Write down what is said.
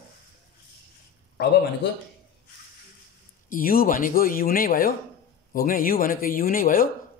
अब भनेको यु भनेको यु नै भयो, हो कि? यु भनेको यु नै भयो।